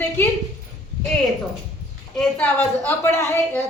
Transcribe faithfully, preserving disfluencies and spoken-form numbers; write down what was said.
देखील ए येतो. एचा आवाज अ पण आहे.